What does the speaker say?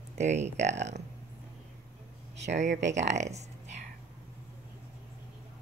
There you go. Show your big eyes. There.